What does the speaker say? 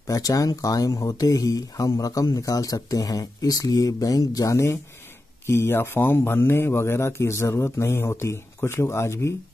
पहचान कायम होते ही हम रकम निकाल सकते हैं, इसलिए बैंक जाने की या फॉर्म भरने वगैरह की ज़रूरत नहीं होती। कुछ लोग आज भी।